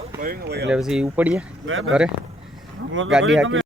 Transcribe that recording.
એટલે પછી ઉપડીએ ઘરે ગાડી હાકી.